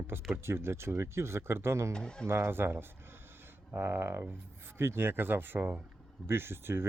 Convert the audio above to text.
Паспортів для чоловіків за кордоном на зараз. В квітні я казав, що в більшості.